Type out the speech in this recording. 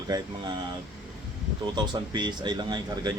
Kahit mga 2,000 PSI lang ay karga.